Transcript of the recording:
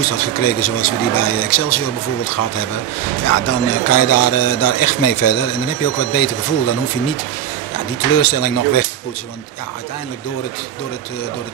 Had gekregen zoals we die bij Excelsior bijvoorbeeld gehad hebben, ja, dan kan je daar echt mee verder. En dan heb je ook wat beter gevoel. Dan hoef je niet, ja, die teleurstelling nog weg te poetsen. Want ja, uiteindelijk door het